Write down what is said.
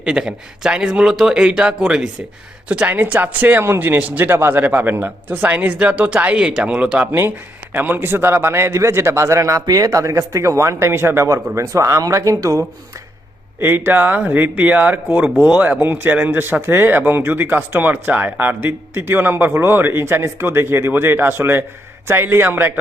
এই দেখেন, চাইনিজ মূলত এইটা করে দিছে। তো চাইনিজ চাচ্ছে এমন জিনিস যেটা বাজারে পাবেন না। তো চাইনিজরা তো চাই এইটা, মূলত আপনি এমন কিছু তারা বানিয়ে দিবে যেটা বাজারে না পেয়ে তাদের কাছ থেকে ওয়ান টাইম হিসাবে ব্যবহার করবেন। সো আমরা কিন্তু এইটা রিপেয়ার করব এবং চ্যালেঞ্জের সাথে, এবং যদি কাস্টমার চায়। আর তৃতীয় নাম্বার হলো এই চাইনিজকেও দেখিয়ে দিব যে এটা আসলে চাইলেই আমরা একটা।